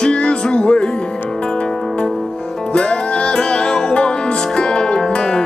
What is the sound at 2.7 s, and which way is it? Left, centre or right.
Music, centre.